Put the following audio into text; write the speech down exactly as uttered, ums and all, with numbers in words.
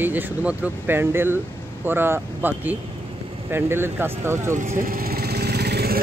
এই যে শুধুমাত্র প্যান্ডেল করা বাকি, প্যান্ডেলের কাজটাও চলছে।